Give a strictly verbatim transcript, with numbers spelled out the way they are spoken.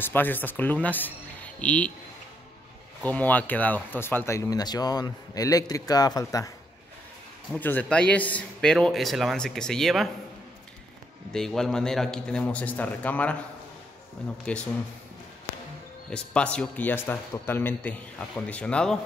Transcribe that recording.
Espacio, estas columnas y cómo ha quedado. Entonces falta iluminación eléctrica, falta muchos detalles, pero es el avance que se lleva. De igual manera aquí tenemos esta recámara, bueno, que es un espacio que ya está totalmente acondicionado.